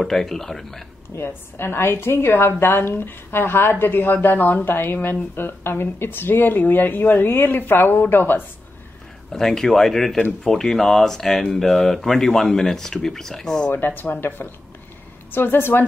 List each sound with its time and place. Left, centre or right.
0.0 s speech: centre
1.1 s a woman's voice: left
9.3 s speech: centre
13.7 s a woman's voice: left